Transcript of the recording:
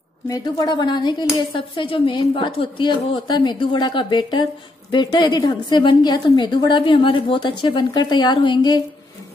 मेदू वड़ा बनाने के लिए सबसे जो मेन बात होती है वो होता है मेदू वड़ा का बेटर। बेटर यदि ढंग से बन गया तो मेदू वड़ा भी हमारे बहुत अच्छे बनकर तैयार होंगे।